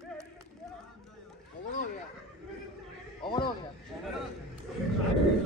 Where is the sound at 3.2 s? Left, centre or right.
Centre.